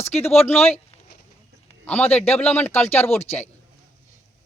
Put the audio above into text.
সংস্কৃত board নয়, আমাদের development culture board চাই।